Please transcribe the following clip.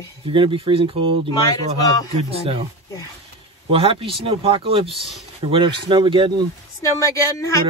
If you're going to be freezing cold, you might as well have good snow. Yeah. Well, happy snowpocalypse, or whatever, Snowmageddon. Snowmageddon.